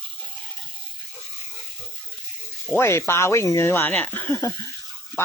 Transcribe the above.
โอ้ยปลาวิ่งเลยว่ะเนี่ย